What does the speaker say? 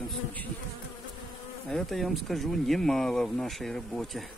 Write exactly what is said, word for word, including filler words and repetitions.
Случае. А это, я вам скажу, немало в нашей работе.